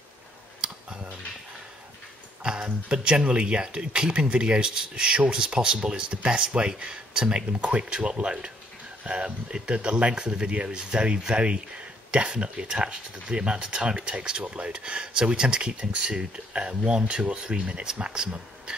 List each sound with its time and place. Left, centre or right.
0.6 s clicking: right
2.4 s speech: right